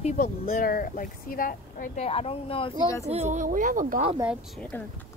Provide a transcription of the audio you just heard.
People litter, like, see that right there? I don't know if you guys can see. We have a garbage.